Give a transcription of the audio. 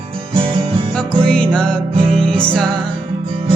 Ako'y nag-iisa.